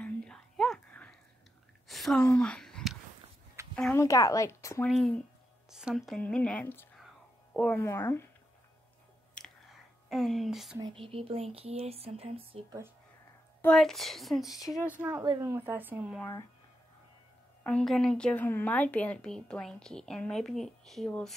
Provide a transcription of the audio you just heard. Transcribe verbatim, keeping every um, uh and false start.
And yeah. So I only got like twenty something minutes or more. And this is my baby blankie I sometimes sleep with. But since Cheeto's not living with us anymore, I'm gonna give him my baby blankie, and maybe he will.